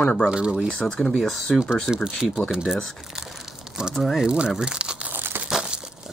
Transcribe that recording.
Warner Brother release, so it's going to be a super, super cheap looking disc. But hey, whatever.